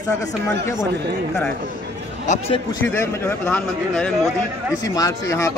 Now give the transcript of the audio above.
का सम्मान किया, भोजन कराया। अब से कुछ ही देर में जो है प्रधानमंत्री नरेंद्र मोदी इसी मार्ग से यहाँ।